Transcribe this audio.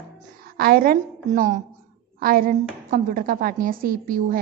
Iron no, iron computer का part नहीं है, CPU है।